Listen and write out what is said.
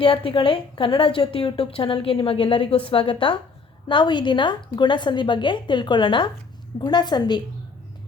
ವಿದ್ಯಾರ್ಥಿಗಳೇ, ಕನ್ನಡ ಜ್ಯೋತಿ ಯೂಟ್ಯೂಬ್ ಚಾನಲ್ಗೆ ನಿಮಗೆಲ್ಲರಿಗೂ ಸ್ವಾಗತ. ನಾವು ಈ ದಿನ ಗುಣಸಂಧಿ ಬಗ್ಗೆ ತಿಳ್ಕೊಳ್ಳೋಣ. ಗುಣಸಂಧಿ.